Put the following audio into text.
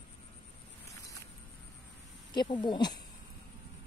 เก็บผักบุ้ง